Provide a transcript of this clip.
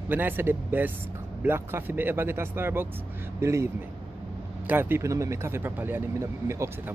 When I say the best black coffee me ever get at Starbucks, believe me. Because people don't make me coffee properly and me upset.